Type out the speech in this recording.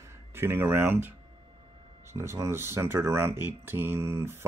Tuning around. So this one is centered around 18.5.